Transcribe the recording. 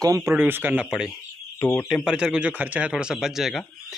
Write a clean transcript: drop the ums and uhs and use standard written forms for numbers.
कम produce करना पड़े, तो टेम्परेचर का जो खर्चा है थोड़ा सा बच जाएगा।